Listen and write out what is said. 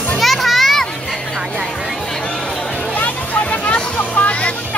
เยอะทำ ขาใหญ่เลย ได้ทุกคนนะคะผู้ปกครองอย่าเพิ่ง